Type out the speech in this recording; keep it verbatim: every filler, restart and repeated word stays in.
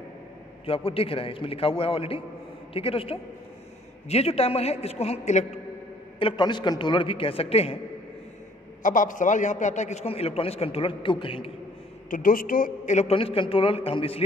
जो आपको दिख रहा है, इसमें लिखा हुआ है ऑलरेडी। ठीक है दोस्तों, ये जो टाइमर है इसको हम elect electronics controller भी कह सकते हैं। अब आप सवाल यहाँ पे आता है कि इसको हम इलेक्ट्रॉनिक्स कंट्रोलर क्यों कहेंगे। तो दोस्तों इलेक्ट्रॉनिक्स कंट्रोलर हम इसलिए।